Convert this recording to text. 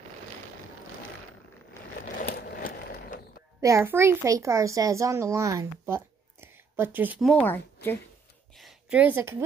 There are three fake cars that is on the line, but there's more. There is a